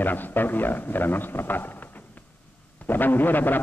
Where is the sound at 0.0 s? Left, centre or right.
Left.